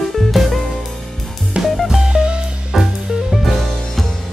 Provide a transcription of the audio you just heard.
(no speech)